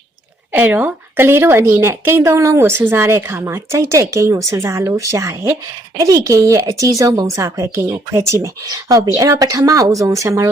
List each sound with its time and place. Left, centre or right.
0.5 s a woman's voice: right
8.4 s speech: right